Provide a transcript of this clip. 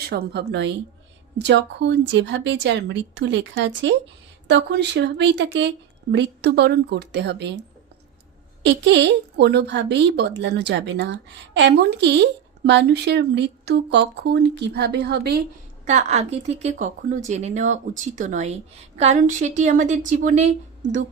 সম্ভব নয়। যখন যেভাবে যার মৃত্যু লেখা আছে তখন সেভাবেই তাকে মৃত্যুবরণ করতে হবে। একে কোনোভাবেই বদলানো যাবে না। এমনকি মানুষের মৃত্যু কখন কিভাবে হবে তা আগে থেকে কখনো জেনে নেওয়া উচিত নয়, কারণ সেটি আমাদের জীবনে দুঃখ।